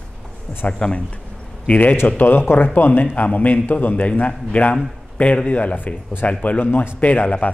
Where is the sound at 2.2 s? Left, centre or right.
Left.